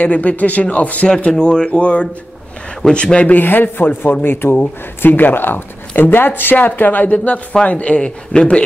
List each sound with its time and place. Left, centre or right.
0.0 s speech: left
1.3 s speech: centre
3.3 s speech: left; by 8.6 s centre